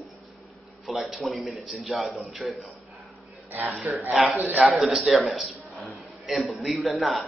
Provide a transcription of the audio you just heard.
For like 20 minutes and jogged on the treadmill. After the Stairmaster. And believe it or not,